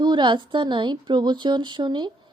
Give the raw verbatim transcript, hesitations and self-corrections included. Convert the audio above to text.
আস্তানায় প্রবচন শোনে।